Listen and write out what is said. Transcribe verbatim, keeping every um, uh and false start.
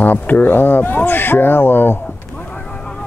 Popped her up, shallow.